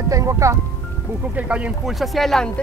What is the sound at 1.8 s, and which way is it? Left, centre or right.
Speech, centre.